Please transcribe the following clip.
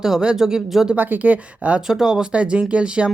হবে। যদি পাখিকে ছোট অবস্থায় জিঙ্ক, ক্যালসিয়াম।